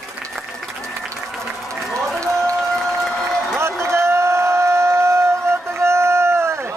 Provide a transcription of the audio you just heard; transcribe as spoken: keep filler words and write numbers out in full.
持ってけー持ってけー。